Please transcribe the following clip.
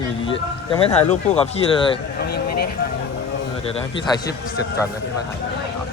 ยังไม่ถ่ายรูปคู่กับพี่เลย ยังไม่ได้ถ่าย เออเดี๋ยวนะให้พี่ถ่ายคลิปเสร็จก่อนนะพี่มาถ่าย